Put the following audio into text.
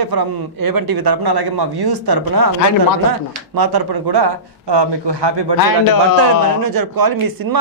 From A1 TV తరపున, అలాగే మా వ్యూస్ తరపున, అందరి తరపున, మా తరపున కూడా మీకు happy birthday. Birthday మరెన్నో జరుపుకోవాలి. మీ సినిమా.